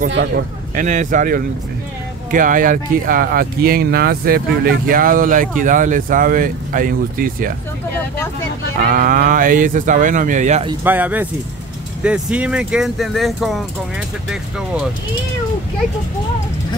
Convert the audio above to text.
Tacos. Es necesario que haya aquí, a quien nace privilegiado, la equidad le sabe a injusticia. Son como póster. Ah, ese está bueno, mire, ya. Vaya, Bessie, decime qué entendés con ese texto vos. ¡Iu! ¿Qué hay popó?